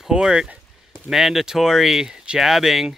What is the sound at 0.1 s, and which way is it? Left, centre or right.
Speech, centre.